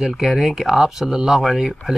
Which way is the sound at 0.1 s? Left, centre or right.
Centre.